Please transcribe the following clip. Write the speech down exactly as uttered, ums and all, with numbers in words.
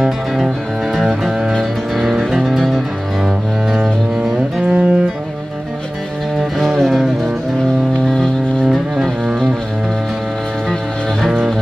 (no speech)